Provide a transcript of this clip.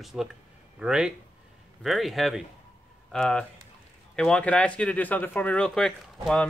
Look great. Very heavy. Hey Juan, can I ask you to do something for me real quick while I'm